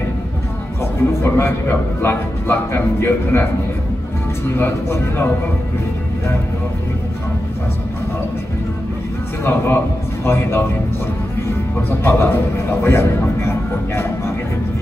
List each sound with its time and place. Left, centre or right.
1.2 s a man's voice: left
4.6 s a man's voice: left
9.4 s a man's voice: left
12.0 s a man's voice: left